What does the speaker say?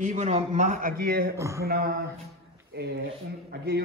Y bueno, más aquí es aquí hay